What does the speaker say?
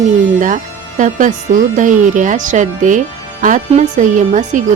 ತಪಸ್ಸು, ಧೈರ್ಯ, ಶ್ರದ್ಧೆ, ಆತ್ಮ ಸಂಯಮ ಸಿಗುತ್ತೆ.